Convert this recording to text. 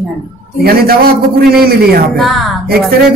यानी दवा आपको पूरी नहीं मिली यहाँ पे? एक्सरे।